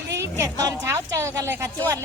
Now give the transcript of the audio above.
ที่ 27 ตอนเช้าเจอกันเลยค่ะจวด